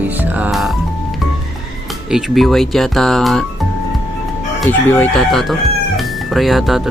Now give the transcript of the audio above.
HB White yata, HB White yata to. Fry yata to.